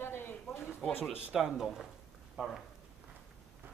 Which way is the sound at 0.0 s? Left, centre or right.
Left.